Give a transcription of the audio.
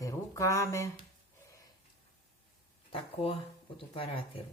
Руками. Тако буду парати.